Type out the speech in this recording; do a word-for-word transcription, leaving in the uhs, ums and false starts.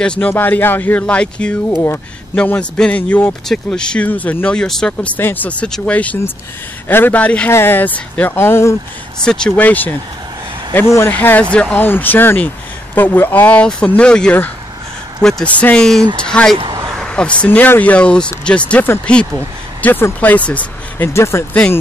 There's nobody out here like you, or no one's been in your particular shoes or know your circumstances or situations. Everybody has their own situation. Everyone has their own journey, but we're all familiar with the same type of scenarios, just different people, different places, and different things.